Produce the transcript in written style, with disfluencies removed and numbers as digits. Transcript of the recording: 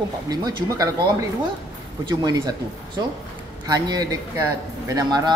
45. Cuma kalau korang beli dua, percuma ni satu. So hanya dekat Benamara